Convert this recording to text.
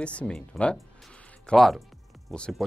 Crescimento, né? Claro, você pode